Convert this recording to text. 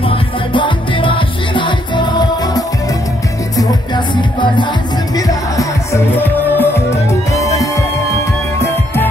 ባንዲራሽን አይቶ ኢትዮጵያ ሲባል ማን ዝም ይላል?